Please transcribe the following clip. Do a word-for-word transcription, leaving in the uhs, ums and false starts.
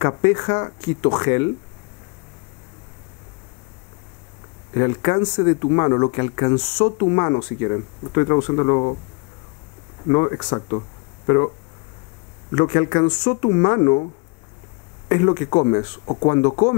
Kapeja kitojel, el alcance de tu mano, lo que alcanzó tu mano, si quieren. Estoy traduciéndolo no exacto, pero lo que alcanzó tu mano es lo que comes, o cuando comes.